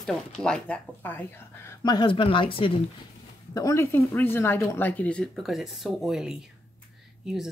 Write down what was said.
Don't like that. My husband likes it, and the only reason I don't like it is because it's so oily. He uses